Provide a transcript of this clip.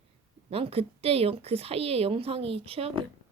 난 그때 그 사이에 영상이 최악이야.